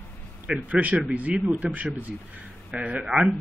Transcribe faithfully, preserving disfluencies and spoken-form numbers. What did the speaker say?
ال pressure بيزيد وال temperature بتزيد. آه، عند.